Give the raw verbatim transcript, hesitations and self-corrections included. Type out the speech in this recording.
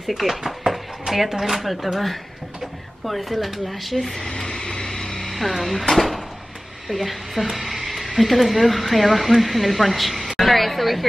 Dice que a ella todavía le faltaba ponerse las lashes. Um, but yeah, so ahorita las veo allá abajo en el brunch. Alright, so we're here.